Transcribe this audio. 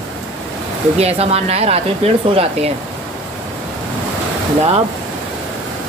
क्योंकि ऐसा मानना है रात में पेड़ सो जाते हैं। गुलाब।